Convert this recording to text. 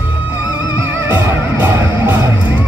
(no speech)